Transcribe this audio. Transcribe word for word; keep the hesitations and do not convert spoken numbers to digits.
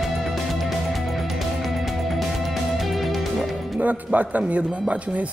Não é que bata medo, mas bate um receio.